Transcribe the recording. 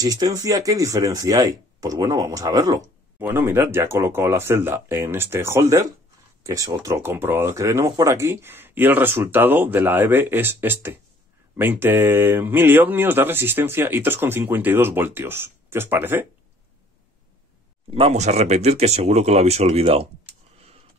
Resistencia, ¿qué diferencia hay? Pues bueno, vamos a verlo. Bueno, mirad, ya he colocado la celda en este holder, que es otro comprobador que tenemos por aquí, y el resultado de la EB es este. 20 miliohmios de resistencia y 3,52 voltios. ¿Qué os parece? Vamos a repetir, que seguro que lo habéis olvidado.